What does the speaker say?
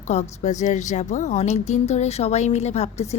কক্সবাজার যাব। অনেক দিন ধরে সবাই মিলে ভাবতেছিলাম।